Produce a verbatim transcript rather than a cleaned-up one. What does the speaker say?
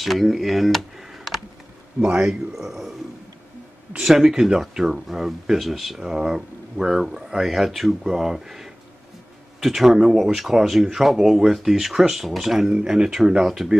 In my uh, semiconductor uh, business, uh, where I had to uh, determine what was causing trouble with these crystals, and, and it turned out to be